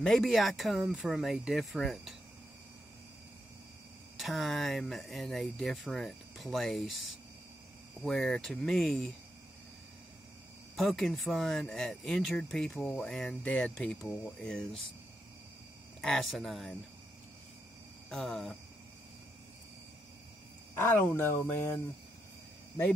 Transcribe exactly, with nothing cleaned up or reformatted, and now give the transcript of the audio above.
Maybe I come from a different time and a different place where, to me, poking fun at injured people and dead people is asinine. Uh, I don't know, man. Maybe.